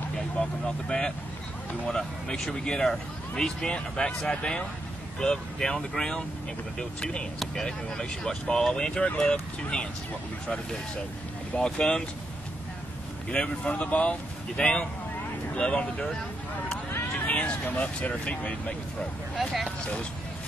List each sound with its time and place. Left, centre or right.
0.4 s speech: left
0.8 s speech: centre
11.5 s speech: centre
13.3 s speech: left
17.3 s a sound: left
17.6 s speech: left